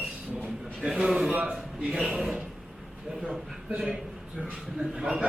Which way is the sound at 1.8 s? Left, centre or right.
Right.